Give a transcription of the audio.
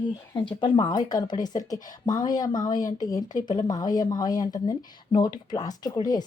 అని చెప్పి మావయ్య కనపడేసరికి మావయ్య మావయ్య అంటే ఏంటి పిల్ల మావయ్య మావయ్య అంటుందని నోటికి ప్లాస్టర్ కూడా.